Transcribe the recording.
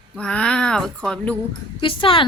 ว้าว ขอดูพิซซ่า